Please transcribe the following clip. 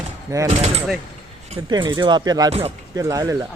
แม่นแม่นครับ เลย เป็นเพลงนี้ที่ว่าเปลี่ยนหลายครับเปลี่ยนหลายเลยแหละ